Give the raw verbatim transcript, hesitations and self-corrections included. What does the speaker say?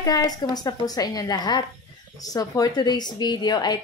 Guys, kumusta po sa inyong lahat? So for today's video ay